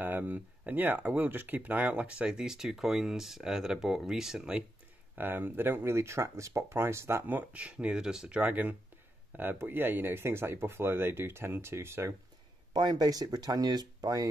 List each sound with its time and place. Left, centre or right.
0.0 s speech: right; by 4.6 s centre
5.1 s speech: right
7.2 s speech: right
12.7 s speech: right